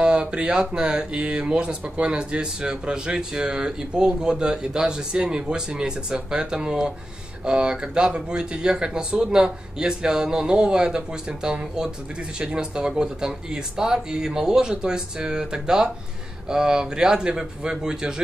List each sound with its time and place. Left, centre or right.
0.0 s speech: centre